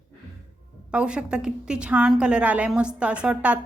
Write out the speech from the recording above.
पाहू शकता किती छान कलर आलाय, मस्त असं वाटतं.